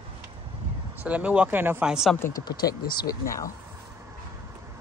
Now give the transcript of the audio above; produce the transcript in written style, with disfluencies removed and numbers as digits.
So let me walk in and find something to protect this with now.